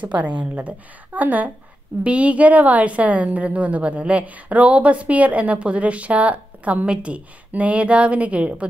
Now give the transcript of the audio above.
പറയാനുള്ളത്. അന്ന് ഭീകരവാഴ്ച നിന്നിരുന്നു എന്ന് പറഞ്ഞു അല്ലേ. റോബസ്പിയർ എന്ന പൊതുരക്ഷാ കമ്മിറ്റി നേതാവിന് കീഴിൽ,